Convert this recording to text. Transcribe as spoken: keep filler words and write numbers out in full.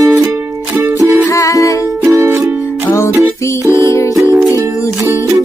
To hide all the fear he feels.